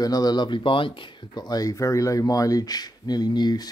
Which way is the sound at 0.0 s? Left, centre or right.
Left.